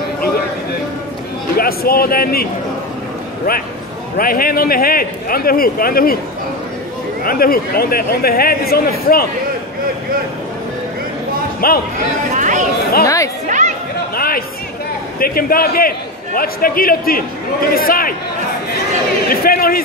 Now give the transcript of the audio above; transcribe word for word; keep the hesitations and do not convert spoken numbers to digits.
You, you gotta swallow that knee. Right, right hand on the head, on the hook, on the hook, on the hook, on the on the head is on the front. Mount. Nice. Mount. Nice. Nice. Take him down again. Watch the guillotine to the side. Defend on his.